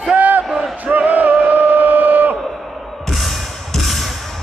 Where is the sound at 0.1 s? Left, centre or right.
Right.